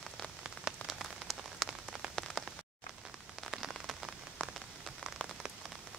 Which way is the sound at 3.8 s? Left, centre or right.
Centre.